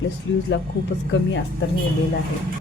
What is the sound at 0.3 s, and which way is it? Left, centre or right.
Speech, left.